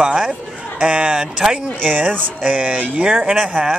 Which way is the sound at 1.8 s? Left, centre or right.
Right.